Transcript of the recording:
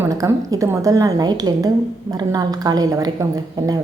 வணக்கம். இது முதல் நாள் நைட்லேருந்து மறுநாள் காலையில் வரைக்குங்க என்ன.